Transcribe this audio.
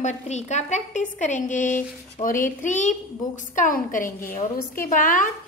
Number 3 का practice करेंगे और ये 3 बुक्स काउंट करेंगे और उसके बाद।